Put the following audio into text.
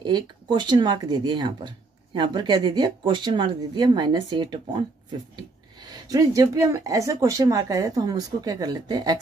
एक question mark दे दिया यहाँ पर क्या दे दिया, क्वेश्चन मार्क दे दिया -8/15। स्टूडेंट जब भी हम ऐसा क्वेश्चन मार्क आया तो हम उसको क्या कर लेते हैं,